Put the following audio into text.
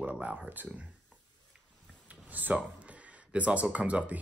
Would allow her to. So this also comes off the